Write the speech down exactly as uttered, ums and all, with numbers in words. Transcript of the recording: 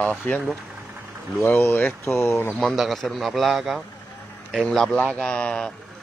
Haciendo. Luego de esto nos mandan a hacer una placa. En la placa.